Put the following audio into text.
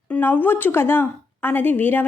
నవ్వొచ్చు కదా అన్నది.